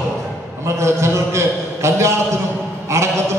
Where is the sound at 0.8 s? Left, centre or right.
Right.